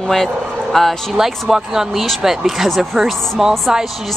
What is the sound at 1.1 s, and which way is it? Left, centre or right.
Speech, centre.